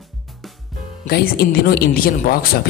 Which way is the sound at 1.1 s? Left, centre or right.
Left.